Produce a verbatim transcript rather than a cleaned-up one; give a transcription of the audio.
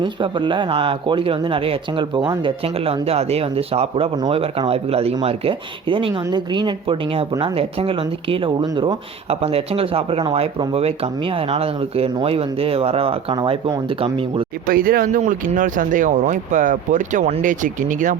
News பேப்பரில் நான் கோழிகள் வந்து நிறைய எச்சங்கள் போகும். அந்த எச்சங்களில் வந்து அதே வந்து சாப்பிடும். அப்போ நோய் வரக்கான வாய்ப்புகள் அதிகமாக இருக்குது. இதே நீங்கள் வந்து க்ரீன் நெட் போட்டிங்க அப்படின்னா அந்த எச்சங்கள் வந்து கீழே விழுந்துரும். அப்போ அந்த எச்சங்கள் சாப்பிட்றதுக்கான வாய்ப்பு ரொம்பவே கம்மி. அதனால் அதுங்களுக்கு நோய் வந்து வரக்கான வாய்ப்பும் வந்து கம்மி உங்களுக்கு. இப்போ இதில் வந்து உங்களுக்கு இன்னொரு சந்தேகம் வரும். இப்போ பொரிச்ச one day sick இன்றைக்கி தான்.